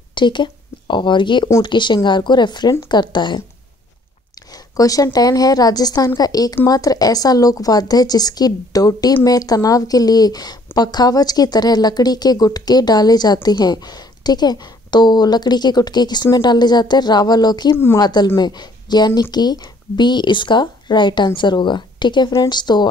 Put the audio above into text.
ठीक है, और ये ऊंट के श्रृंगार को रेफरेंस करता है। क्वेश्चन 10 है, राजस्थान का एकमात्र ऐसा लोकवाद्य है जिसकी डोटी में तनाव के लिए पखावज की तरह लकड़ी के गुटके डाले जाते हैं। ठीक है, तो लकड़ी के गुटके किसमें डाले जाते हैं? रावलों की मादल में, यानी कि बी इसका राइट आंसर होगा। ठीक है फ्रेंड्स, तो।